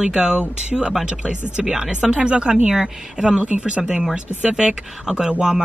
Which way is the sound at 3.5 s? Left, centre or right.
Right.